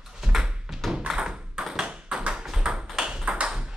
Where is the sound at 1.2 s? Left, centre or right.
Right.